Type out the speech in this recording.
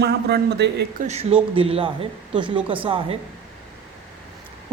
महापुराणमध्ये एक श्लोक दिलेला आहे. तो श्लोक असा आहे.